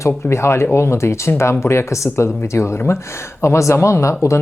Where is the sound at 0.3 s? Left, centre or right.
Left.